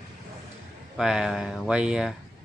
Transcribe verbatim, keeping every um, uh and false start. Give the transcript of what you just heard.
Và quay.